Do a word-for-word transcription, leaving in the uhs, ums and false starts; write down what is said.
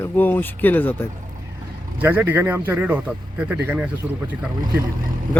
गोवंश केले जात आहेत. ज्या ज्या ठिकाणी आमच्या रेड होतात त्या त्या ठिकाणी अशा स्वरूपाची कारवाई केली जाते.